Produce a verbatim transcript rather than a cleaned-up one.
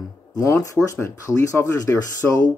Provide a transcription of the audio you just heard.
Law enforcement, police officers, they are so